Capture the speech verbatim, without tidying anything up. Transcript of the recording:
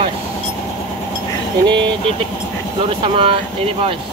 Ini titik lurus sama ini, bos.